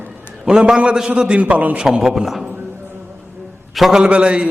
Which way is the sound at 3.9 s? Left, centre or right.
Right.